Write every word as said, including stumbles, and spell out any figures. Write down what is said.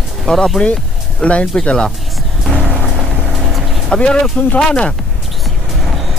और अपनी लाइन पे चला। अब ये रोड सुनसान है।